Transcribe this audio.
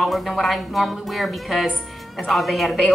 Than what I normally wear because that's all they had available.